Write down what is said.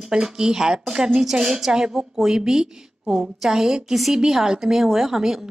की हेल्प करनी चाहिए, चाहे वो कोई भी हो, चाहे किसी भी हालत में हो, हमें।